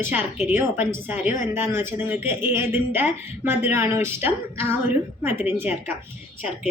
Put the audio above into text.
ശർക്കരയോ പഞ്ചസാരയോ എന്താണെന്ന് വെച്ചാൽ നിങ്ങൾക്ക് ഏതിന്റെ മധുരമാണോ ഇഷ്ടം ആ ഒരു മധുരം ചേർക്കാം. ശർക്കര.